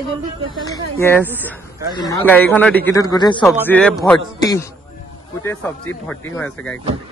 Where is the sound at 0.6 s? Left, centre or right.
Centre.